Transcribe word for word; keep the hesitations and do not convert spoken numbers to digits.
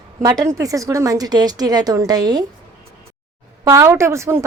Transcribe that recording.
Mutton pieces కూడా మంచి టేస్టీగా అయితే ఉంటాయి. పావు టేబుల్ స్పూన్.